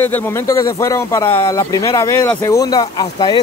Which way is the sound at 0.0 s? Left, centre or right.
Centre.